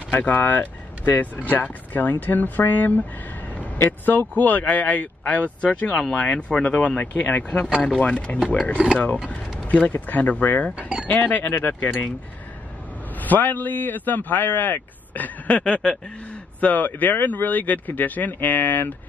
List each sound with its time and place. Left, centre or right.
0.1 s a man's voice: left
4.0 s a man's voice: left
13.2 s a man's voice: left
16.5 s a man's voice: left